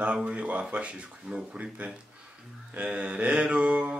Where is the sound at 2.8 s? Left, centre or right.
Right.